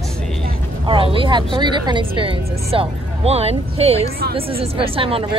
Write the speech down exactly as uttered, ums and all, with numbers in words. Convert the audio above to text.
All right, we had three different experiences. So one, his, this is his first time on a